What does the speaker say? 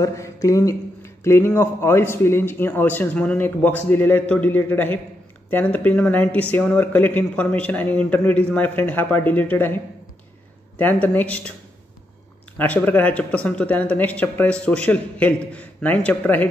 Cleaning of oil spillage in oceans म्हणून एक box दिलेला आहे, तो डिलीटेड आहे. त्यानंतर पेज नंबर 97वर कलेक्ट इन्फॉर्मेशन आणि internet is my friend हा पार्ट डिलीटेड आहे. त्यानंतर नेक्स्ट अशा प्रकारे हा चॅप्टर संपतो. त्यानंतर नेक्स्ट चॅप्टर आहे social health, 9 chapter आहे.